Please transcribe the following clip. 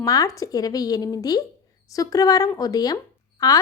March 28 శుక్రవారం ఉదయం.